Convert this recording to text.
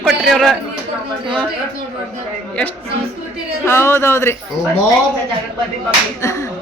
ಕೊಟ್ರಿ ಅವ್ರ. ಎಷ್ಟು ಹೌದೌದ್ರಿ.